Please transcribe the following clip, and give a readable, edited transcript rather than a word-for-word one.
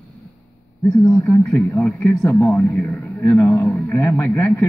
This is our country. Our kids are born here. You know, my grandkids.